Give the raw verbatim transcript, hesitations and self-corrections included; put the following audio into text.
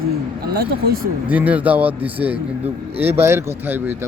আল্লাহ তো কইছো। দিনের দাওয়াত দিছে, কিন্তু এই বাইরের কথাই এটা।